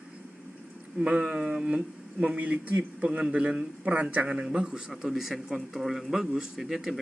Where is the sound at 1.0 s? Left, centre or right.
Right.